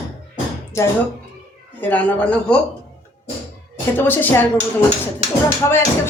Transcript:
যাই হোক, রান্না বান্না হোক, খেতে বসে শেয়ার করবো তোমাদের সাথে। তোমরা সবাই আজকে।